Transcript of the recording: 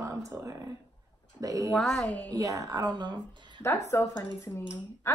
Mom told her the age. Why? Yeah, I don't know. That's so funny to me.